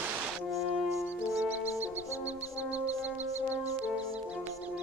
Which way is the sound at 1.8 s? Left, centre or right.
Centre.